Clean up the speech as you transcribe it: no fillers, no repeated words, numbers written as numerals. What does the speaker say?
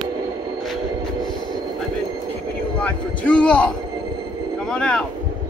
I've been keeping you alive for too long. Come on out.